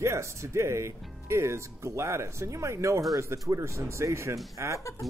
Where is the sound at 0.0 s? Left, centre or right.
Right.